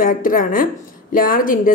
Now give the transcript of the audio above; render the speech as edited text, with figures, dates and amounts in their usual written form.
ഫാക്ടറാണ് ലാർജ്.